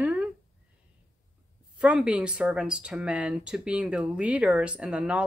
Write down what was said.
From being servants to men to being the leaders in the knowledge.